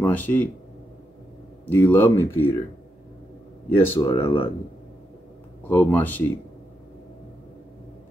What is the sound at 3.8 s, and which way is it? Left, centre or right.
Speech, centre.